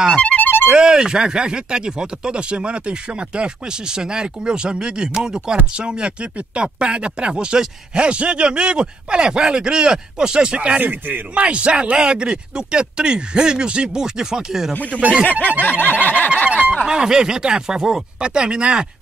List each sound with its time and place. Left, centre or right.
0.1 s music: left
0.7 s speech: centre
10.8 s speech: right
11.3 s speech: right
14.7 s speech: left
15.8 s a sound: left
16.4 s speech: right